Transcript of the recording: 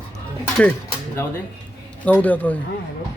Okay. जाऊ दे. जाऊ दे आता.